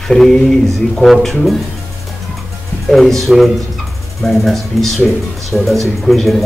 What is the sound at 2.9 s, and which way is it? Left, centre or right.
A man's voice, centre.